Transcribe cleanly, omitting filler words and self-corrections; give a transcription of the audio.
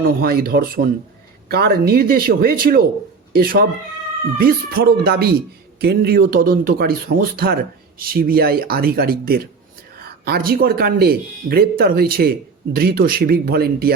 হয় ধর্ষণ? কার নির্দেশে হয়েছিল এসব? বিস্ফোরক দাবি কেন্দ্রীয় তদন্তকারী সংস্থার সিবিআই আধিকারিকদের। আরজিকর কাণ্ডে গ্রেপ্তার হয়েছে ধৃত সিভিক ভলেন্টিয়ার।